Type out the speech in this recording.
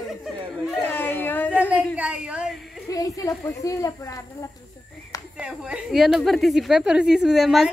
Se le cayó. Sí, hice lo posible por agarrarla, pero se fue. Se fue. Yo no participé, pero sí sudé más.